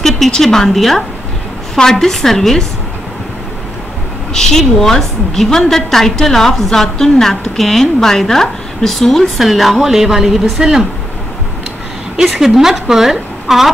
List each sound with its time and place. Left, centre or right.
0.0 s a woman's voice: centre
4.3 s a woman's voice: centre
12.2 s a woman's voice: centre